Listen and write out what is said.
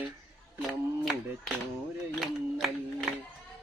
നമ്മുടെ ചോരയൊന്നല്ലേ.